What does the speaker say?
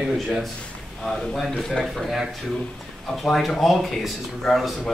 Negligence that went into effect for Act 2 apply to all cases regardless of whether.